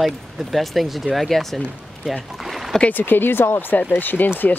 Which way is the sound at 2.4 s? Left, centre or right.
Centre.